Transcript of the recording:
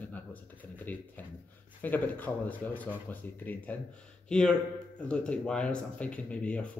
I think that looks like a kind of grey tin. I think about the colour as well, so I'm going to say grey tin. Here, it looked like wires. I'm thinking maybe airfoil.